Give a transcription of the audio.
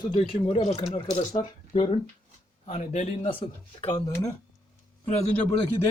Su dökeyim oraya, bakın arkadaşlar, görün. Hani deliğin nasıl tıkandığını. Biraz önce buradaki